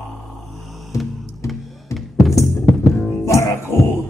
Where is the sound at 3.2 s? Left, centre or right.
Left.